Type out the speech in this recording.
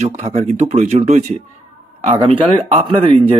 যোগ থাকার কিন্তু প্রয়োজন রয়েছে। আগামীকালের আপনাদের।